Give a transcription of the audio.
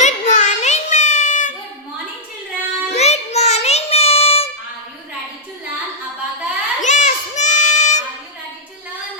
Good morning, ma'am. Good morning, children. Good morning, ma'am. Are you ready to learn abacus? Yes, ma'am. Are you ready to learn?